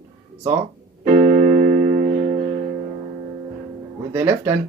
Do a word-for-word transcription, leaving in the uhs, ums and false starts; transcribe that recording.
So with the left hand.